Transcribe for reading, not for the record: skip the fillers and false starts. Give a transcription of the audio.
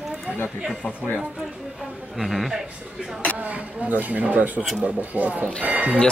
Dacă e cât farfuria asta. Da, și mie nu prea sosul barbacoa asta. Ia.